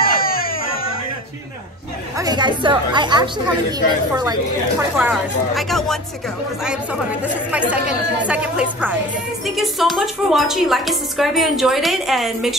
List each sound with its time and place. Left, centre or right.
0.0 s baby cry: left
2.1 s speech: centre
8.3 s a woman's voice: centre